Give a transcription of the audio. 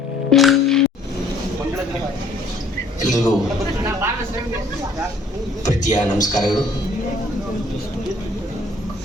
ಎಲ್ರಿಗೂ ಪ್ರೀತಿಯ ನಮಸ್ಕಾರಗಳು.